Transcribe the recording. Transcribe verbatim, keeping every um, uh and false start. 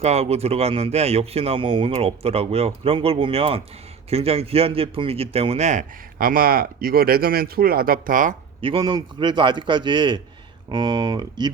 하고 들어갔는데 역시나 뭐 오늘 없더라고요. 그런 걸 보면 굉장히 귀한 제품이기 때문에 아마 이거 레더맨 툴 아답터 이거는 그래도 아직까지 어.